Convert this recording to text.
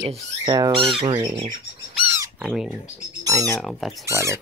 Is so green. I mean, I know that's why they're